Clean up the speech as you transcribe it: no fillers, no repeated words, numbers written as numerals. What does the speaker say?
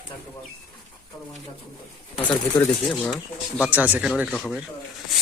খাঁচার ভিতরে দেখি আমরা বাচ্চা আছে এখানে অনেক রকমের।